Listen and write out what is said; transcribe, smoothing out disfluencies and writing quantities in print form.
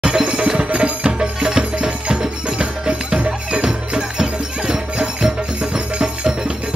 (no speech)